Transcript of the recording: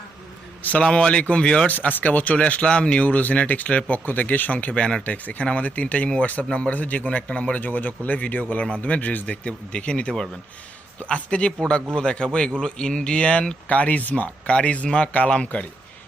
সালামু আলাইকুম ভিউয়ার্স, আজকে আবার চলে আসলাম নিউ রোজিনা টেক্সটাইলের পক্ষ থেকে, সংক্ষেপে অ্যানাটেক্স। এখানে আমাদের তিনটা imo WhatsApp number আছে, যে কোনো একটা নাম্বারে যোগাযোগ করলে ভিডিও কলের মাধ্যমে ড্রেস দেখে নিতে পারবেন। তো আজকে যে প্রোডাক্টগুলো দেখাবো এগুলো ইন্ডিয়ান কারিজমা কালামকারি।